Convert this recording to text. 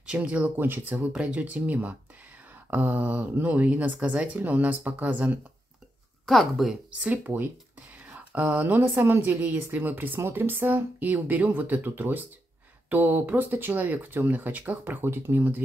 Чем дело кончится? Вы пройдете мимо. Ну, и иносказательно у нас показан как бы слепой. Но на самом деле, если мы присмотримся и уберем вот эту трость, то просто человек в темных очках проходит мимо двери.